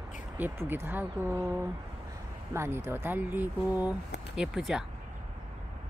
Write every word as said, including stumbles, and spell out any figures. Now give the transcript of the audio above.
예쁘기도 하고 많이도 달리고 예쁘죠?